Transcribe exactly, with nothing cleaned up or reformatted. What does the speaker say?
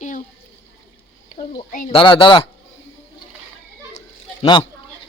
দাঁড়া দাঁড়া, না।